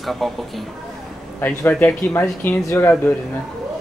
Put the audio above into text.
Escapar um pouquinho. A gente vai ter aqui mais de 500 jogadores, né?